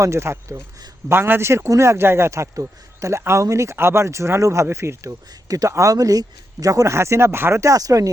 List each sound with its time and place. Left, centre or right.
0.0 s speech: right